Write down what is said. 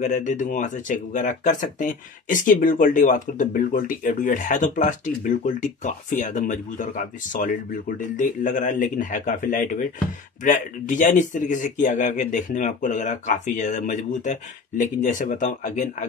वगैरह दे दूंगा, वहाँ से चेक वगैरह कर सकते हैं। इसकी बिल्ड क्वालिटी की बात करूँ तो build quality A to Z है तो plastic, build quality काफ़ी ज़्यादा मजबूत और काफ़ी solid build quality लग रहा है, लेकिन है काफ़ी light weight. Design इस तरीके से किया गया कि देखने में आपको लग रहा है काफ़ी ज़्यादा मजबूत है, लेकिन जैसे बताऊँ अगेन।